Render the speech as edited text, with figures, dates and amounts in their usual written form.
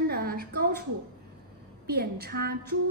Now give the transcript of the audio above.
的高处，便插朱。